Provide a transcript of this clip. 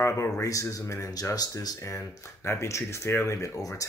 About racism and injustice and not being treated fairly and being overtaxed.